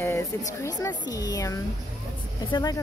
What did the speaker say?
It's Christmassy. Is it like a